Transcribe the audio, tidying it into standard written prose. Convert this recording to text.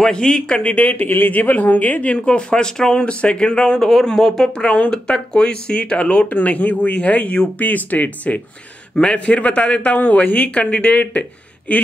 वही candidate eligible होंगे जिनको first round, second round और mop up round तक कोई सीट अलॉट नहीं हुई है यूपी स्टेट से। मैं फिर बता देता हूं, वही कैंडिडेट।